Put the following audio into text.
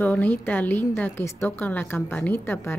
Personita linda que tocan la campanita para